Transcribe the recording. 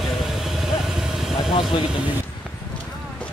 Mike wants to look at the menu.